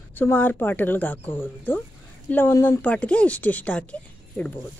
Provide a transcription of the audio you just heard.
ಸುಮಾರು ಪಾಟ್ಗಳಿಗೆ ಹಾಕೋಬೋದು, ಇಲ್ಲ ಒಂದೊಂದು ಪಾಟ್ಗೆ ಇಷ್ಟಿಷ್ಟು ಹಾಕಿ ಇಡ್ಬೋದು.